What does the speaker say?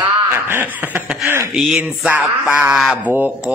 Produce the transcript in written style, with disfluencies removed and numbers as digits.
Yinsa pa, buko.